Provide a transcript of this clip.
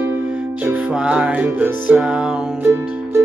to find the sound.